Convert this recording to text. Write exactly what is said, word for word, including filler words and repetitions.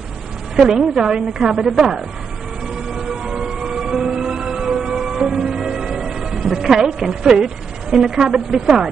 Fillings are in the cupboard above. The cake and fruit in the cupboards beside.